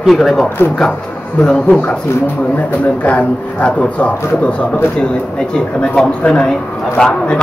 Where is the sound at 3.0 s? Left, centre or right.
Left.